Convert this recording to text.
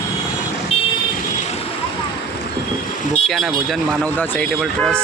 ભૂખ્યાના ભોજન માનવતા charitable trust.